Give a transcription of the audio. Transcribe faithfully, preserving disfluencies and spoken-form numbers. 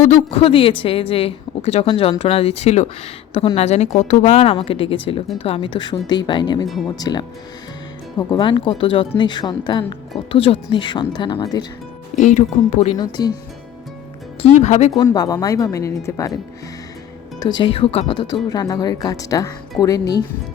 দুঃখ দিয়েছে যে ওকে যখন যন্ত্রণা দিচ্ছিল তখন না জানি কতবার আমাকে ডেকেছিল, কিন্তু আমি তো শুনতেই পাইনি, আমি ঘুমোচ্ছিলাম। ভগবান, কত যত্নের সন্তান, কত যত্নের সন্তান আমাদের, এইরকম পরিণতি কীভাবে কোন বাবা মাই বা মেনে নিতে পারেন। তো যাই হোক, আপাতত রান্নাঘরের কাজটা করে নিই।